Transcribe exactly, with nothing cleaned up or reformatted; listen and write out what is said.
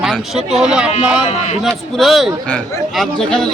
মাংস তো হলো আপনার দিনাজপুরে, হ্যাঁ। আর যেখানে।